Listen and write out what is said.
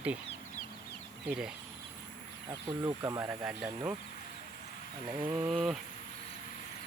રે આખું લુક અમારા ગાર્ડનનું. અને.